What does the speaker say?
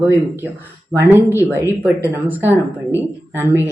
ரொம்பவே முக்கியம். வணங்கி வழிபட்டு நமஸ்காரம் பண்ணி நன்மைகள்.